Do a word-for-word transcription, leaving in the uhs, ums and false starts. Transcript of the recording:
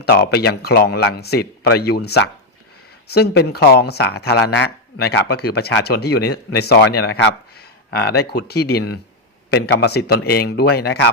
ต่อไปยังคลองลังสิตประยูรศักดิ์ ซึ่งเป็นคลองสาธารณะนะครับ ก็คือประชาชนที่อยู่ในในซอยเนี่ยนะครับ ได้ขุดที่ดินเป็นกรรมสิทธิ์ตนเองด้วยนะครับ